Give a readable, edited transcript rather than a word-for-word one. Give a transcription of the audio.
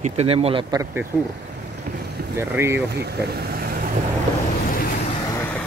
Aquí tenemos la parte sur de Río Jícaro.